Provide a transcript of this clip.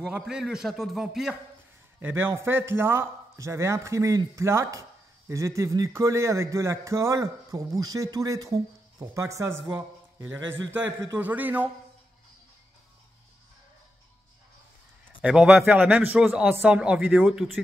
Vous vous rappelez le château de vampire? Eh bien en fait là, j'avais imprimé une plaque et j'étais venu coller avec de la colle pour boucher tous les trous, pour pas que ça se voit. Et le résultat est plutôt joli, non? Eh bien on va faire la même chose ensemble en vidéo tout de suite.